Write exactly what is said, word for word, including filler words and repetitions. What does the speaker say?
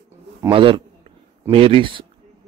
Mother Mary's.